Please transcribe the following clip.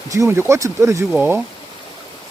지금은 이제 꽃은 떨어지고.